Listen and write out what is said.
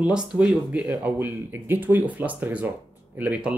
Last way of أو ال gateway of last resort اللي بيطلع.